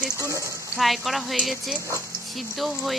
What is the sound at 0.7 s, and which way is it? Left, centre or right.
Speech, centre.